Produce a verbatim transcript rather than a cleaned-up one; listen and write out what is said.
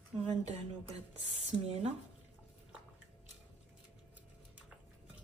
وغندهنو بهاد السمينه.